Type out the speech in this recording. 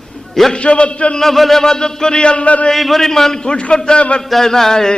100 বছর নফল ইবাদত করি আল্লাহরে এই পরিমাণ খুশ করতায় পারতায় নায়।